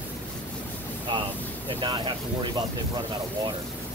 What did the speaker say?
And not have to worry about them running out of water.